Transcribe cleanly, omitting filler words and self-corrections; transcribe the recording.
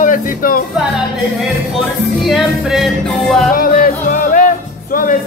Suavecito. Para tener por siempre tu amor. Suave, suave, suave.